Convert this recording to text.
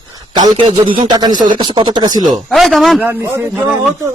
কালকে যে দুজন টাকা নিছে ওদের কাছে কত টাকা ছিল?